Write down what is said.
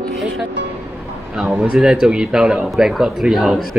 啊，我们现在终于到了 Bangkok Tree House。